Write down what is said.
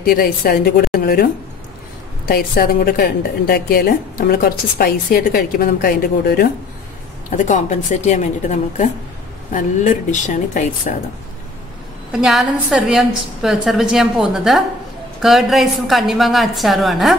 Rice അതിന്റെ കൂടെ നിങ്ങളൊരു തൈര് സാദം കൂടെ ഉണ്ടാക്കിയാൽ നമ്മൾ കുറച്ച് സ്പൈസി ആയിട്ട് കഴിക്കുമ്പോൾ നമുക്ക് അതിന്റെ കൂടെ ഒരു അത് കോമ്പൻസേറ്റ് ചെയ്യാൻ വേണ്ടിയിട്ട് നമുക്ക് നല്ലൊരു ഡിഷാണ് ഈ തൈര് സാദം. അപ്പം ഞാനിന്ന് സെർവ് ചെയ്യാൻ പോകുന്നത് കേർഡ് റൈസും കണ്ണിമാങ്ങ അച്ചാറുമാണ്.